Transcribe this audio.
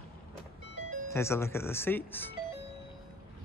Here's a look at the seats.